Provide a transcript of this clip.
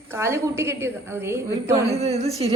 കാല് കൂട്ടി കെട്ടി വെക്കാം. അതേ. ഒരു പണി ഇത് ശരി.